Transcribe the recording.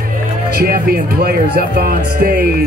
Champion players up on stage.